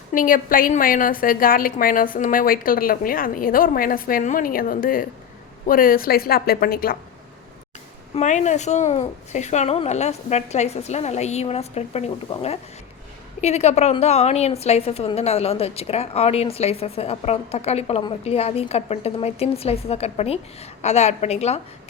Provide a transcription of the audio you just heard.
நீங்கள் plain mayonnaise, garlic mayonnaise இந்த மாதிரி ஒயிட் கலரில் இருக்கும் இல்லையா, அந்த ஏதோ ஒரு மயோனஸ் வேணுமோ நீங்கள் அதை வந்து ஒரு ஸ்லைஸில் அப்ளை பண்ணிக்கலாம். மயோனஸும் ஷெஸ்வானும் நல்லா ப்ரெட் ஸ்லைசஸில் நல்லா ஈவனாக ஸ்ப்ரெட் பண்ணி விட்டுக்கோங்க. இதுக்கப்புறம் வந்து ஆனியன் ஸ்லைசஸ் வந்து நான் அதில் வந்து வச்சுக்கிறேன். ஆனியன் ஸ்லைசஸ், அப்புறம் தக்காளி பழம் இருக்கு இல்லையா, அதையும் கட் பண்ணிட்டு இந்த மாதிரி தின் ஸ்லைசஸாக கட் பண்ணி அதை ஆட் பண்ணிக்கலாம்.